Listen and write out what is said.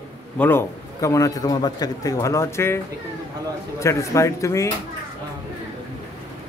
বলো, কেমন আছে তোমার বাচ্চাকে থেকে? ভালো আছে? ভালো আছে। স্যাটিসফাইড তুমি? হ্যাঁ।